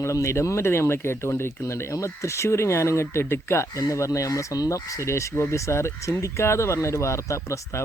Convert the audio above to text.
നിരന്തരം നമ്മൾ കേട്ടുകൊണ്ടിരിക്കുന്നുണ്ട്. നമ്മൾ തൃശ്ശൂർ ഞാനിങ്ങോട്ട് എടുക്കുക എന്ന് പറഞ്ഞ നമ്മൾ സ്വന്തം സുരേഷ് ഗോപി സാറ് ചിന്തിക്കാതെ പറഞ്ഞൊരു വാർത്ത പ്രസ്താവന.